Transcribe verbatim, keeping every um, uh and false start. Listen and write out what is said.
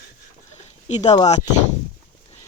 І давати.